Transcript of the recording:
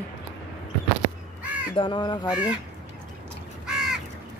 दाना वाना खा रही है।